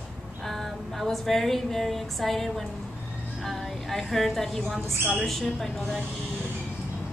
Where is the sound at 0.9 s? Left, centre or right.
Centre.